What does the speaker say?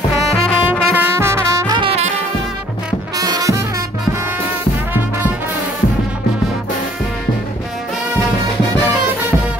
(no speech)